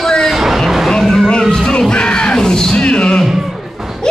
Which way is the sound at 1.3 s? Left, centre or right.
Centre.